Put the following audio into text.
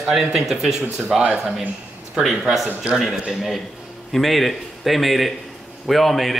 I didn't think the fish would survive. I mean, it's a pretty impressive journey that they made. He made it. They made it. We all made it.